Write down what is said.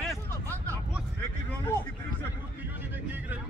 Neki ti priča, pusti ljudi nek igraju.